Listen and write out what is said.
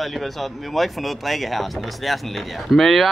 Alligevel så, vi må ikke få noget at drikke her og sådan noget, så det er sådan lidt, ja. Men i hvert